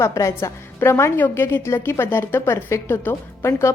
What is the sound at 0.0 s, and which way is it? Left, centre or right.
A woman's voice, left.